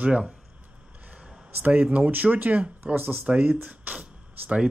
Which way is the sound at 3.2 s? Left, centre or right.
Right.